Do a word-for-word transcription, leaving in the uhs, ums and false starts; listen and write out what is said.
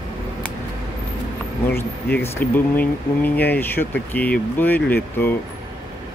Может, если бы мы, у меня еще такие были, то.